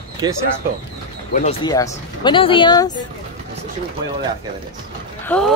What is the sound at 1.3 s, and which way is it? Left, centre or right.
Speech, left.